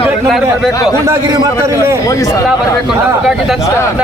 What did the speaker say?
ಎಲ್ಲರೂ ಬರ್ಬೇಕು. ಗೂಂಡಾಗಿರಿ ಮಾಡ್ತಾರೆ ಇಲ್ಲಿ. ಎಲ್ಲ ಬರ್ಬೇಕು. ನಮಗಾಗಿದ್ದ.